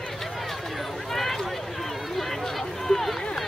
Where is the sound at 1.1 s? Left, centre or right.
Centre.